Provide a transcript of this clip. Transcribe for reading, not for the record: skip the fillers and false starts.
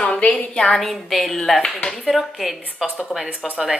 Sono dei ripiani del frigorifero che è disposto come è disposto adesso.